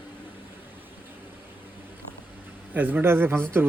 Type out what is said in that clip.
অ্যাজমাটা আছে 75।